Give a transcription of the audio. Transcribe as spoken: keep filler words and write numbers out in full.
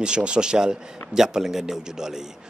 Mission sociale, jàppale nga néew ju doole yi.